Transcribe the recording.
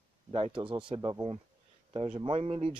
Daj to zo seba von. Takže môj milý.